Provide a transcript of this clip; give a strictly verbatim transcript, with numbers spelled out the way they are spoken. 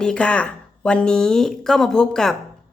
ดีค่ะ วันนี้ก็มาพบกับ